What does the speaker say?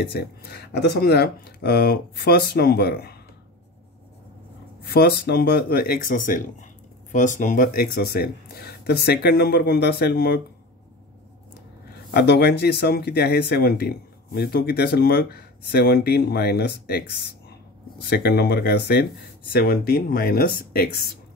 आहे. आता समजा first number x असेल, first number x असेल, तर सेकंड नंबर कोणता असेल मग? आता दोघांची सम किती आहे? 17. म्हणजे तो किती असेल मग? 17 minus x. Second number काय असेल? 17 minus x.